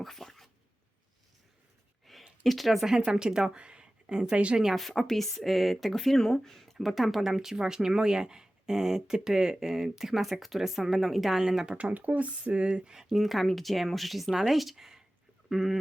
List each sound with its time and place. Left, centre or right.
0.0 s dog: centre
2.1 s a sound: centre
2.4 s speech: centre
3.1 s a woman's voice: centre
4.6 s speech: centre
11.8 s speech: right
12.6 s speech: centre